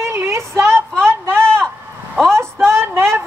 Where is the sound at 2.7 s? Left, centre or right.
Right.